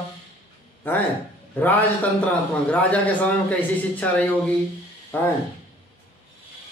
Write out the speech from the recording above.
है, राजतंत्रात्मक, राजा के समय में कैसी शिक्षा रही होगी, है।